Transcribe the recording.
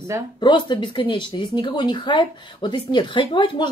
Да? Просто бесконечный. Здесь никакой не хайп. Вот здесь нет, хайповать можно.